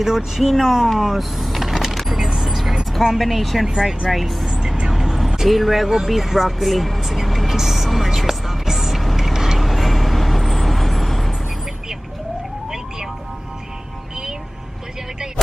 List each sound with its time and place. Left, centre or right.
0.4 s speech: centre
0.9 s vehicle: centre
3.2 s speech: centre
3.6 s speech: centre
4.1 s speech: centre
4.5 s vehicle: centre
5.9 s speech: centre
7.5 s music: centre
9.1 s vehicle: centre
9.6 s vehicle: centre